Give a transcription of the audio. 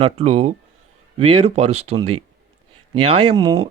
వేరుపరుస్తుంది. న్యాయము.